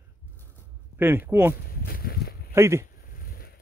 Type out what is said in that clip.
Penny, go on. Heidi.